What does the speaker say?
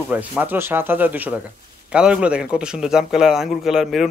Price মাত্র 7200 টাকা। কালারগুলো দেখেন কত সুন্দর, জাম কালার, আঙ্গুর কালার, মেরুন।